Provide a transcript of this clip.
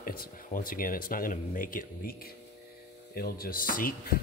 It's, once again, it's not going to make it leak. It'll just seep.